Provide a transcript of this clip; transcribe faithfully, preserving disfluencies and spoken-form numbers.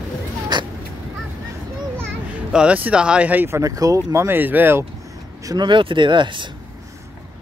Oh, this is a high height for Nicole, Mummy as well. She'll not be able to do this.